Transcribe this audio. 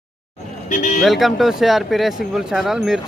Welcome to CRP racing bull channel. మీరు.